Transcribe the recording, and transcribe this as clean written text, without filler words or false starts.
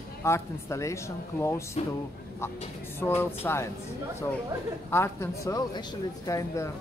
Art installation close to soil science. So art and soil, actually it's kind of